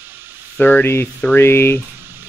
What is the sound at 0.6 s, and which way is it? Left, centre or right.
Speech, left.